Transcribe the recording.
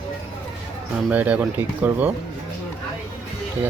আমরা এটা এখন ঠিক করব, ঠিক আছে।